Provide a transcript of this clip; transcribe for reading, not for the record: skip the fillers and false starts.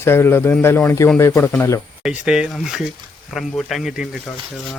ഉള്ളത് എന്തായാലും ഉണക്കി കൊണ്ടുപോയി കൊടുക്കണമല്ലോ. പൈസ നമുക്ക് റംബൂട്ടാൻ കിട്ടിയിട്ടുണ്ട് കേട്ടോ. പക്ഷേ അത്.